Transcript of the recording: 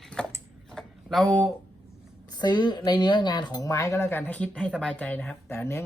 เรา ซื้อในเนื้องานของไม้ก็แล้วกันถ้าคิดให้สบายใจนะครับ แต่เนื้อ